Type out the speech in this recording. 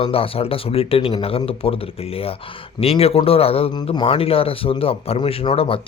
வந்து அசால்ட்டாக சொல்லிவிட்டு நீங்கள் நகர்ந்து போகிறது இருக்கு இல்லையா? நீங்கள் கொண்டு வர, அதாவது வந்து மாநில அரசு வந்து பர்மிஷனோட மத்திய.